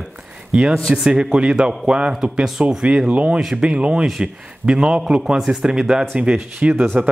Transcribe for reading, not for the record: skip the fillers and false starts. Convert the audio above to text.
E antes de ser recolhida ao quarto, pensou ver, longe, bem longe, binóculo com as extremidades invertidas,